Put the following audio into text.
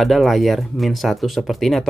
Ada layar -1 seperti ini atau